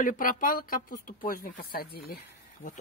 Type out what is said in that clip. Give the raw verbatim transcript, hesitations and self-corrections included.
Пропала капусту, поздно посадили. Вот.